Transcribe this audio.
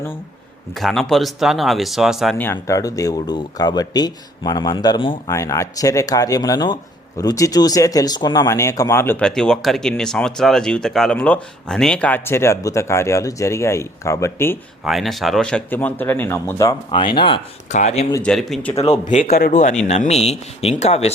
ఘనపరుస్తాను ఆ విశ్వాసాన్ని అంటాడు దేవుడు. కాబట్టి మనమందరము ఆయన ఆశ్చర్య కార్యములను రుచి చూసే తెలుసుకున్నాం అనేక మార్లు. ప్రతి ఒక్కరికి ఇన్ని సంవత్సరాల జీవితకాలంలో అనేక ఆశ్చర్య అద్భుత కార్యాలు జరిగాయి. కాబట్టి ఆయన సర్వశక్తిమంతుడని నమ్ముదాం. ఆయన కార్యములు జరిపించుటలో భీకరుడు అని నమ్మి ఇంకా.